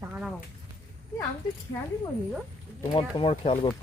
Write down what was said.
দাঁড়াও, আমি তো খেয়ালই করিনি গো। তোমার খেয়াল করতে।